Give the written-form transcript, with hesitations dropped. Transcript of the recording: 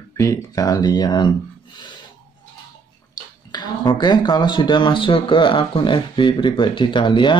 FB kalian. Oke, kalau sudah masuk ke akun FB pribadi kalian,